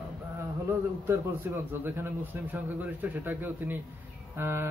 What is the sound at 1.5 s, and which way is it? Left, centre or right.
A man's voice, right.